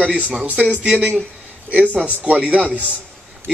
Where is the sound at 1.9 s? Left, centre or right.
Right.